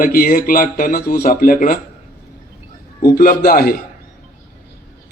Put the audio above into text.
की 1 लाख टनच ऊस आपल्याकडं उपलब्ध आहे.